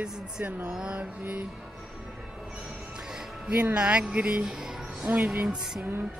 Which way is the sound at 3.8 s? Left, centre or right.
Centre.